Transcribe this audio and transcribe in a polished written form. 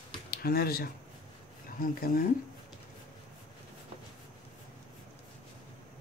هنرجع لهون كمان.